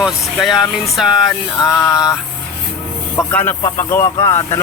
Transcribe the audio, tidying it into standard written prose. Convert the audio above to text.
Kaya minsan, pagka nagpapagawa ka, tanong